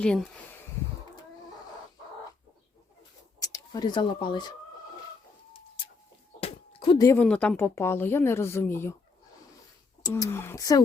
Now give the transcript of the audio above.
Блін. Порізала палець. Куди воно там попало? Я не розумію. Це.